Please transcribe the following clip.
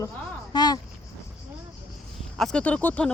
হ্যাঁ, আজকে তোর কোথাও।